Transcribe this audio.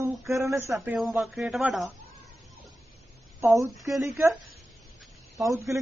කරන සැපයුම් වක්‍රයට වඩා පෞද්ගලික.